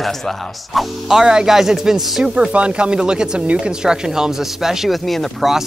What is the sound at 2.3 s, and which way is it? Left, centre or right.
Speech, right.